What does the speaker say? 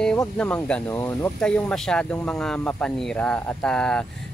Wag naman ganun. Wag kayong masyadong mga mapanira at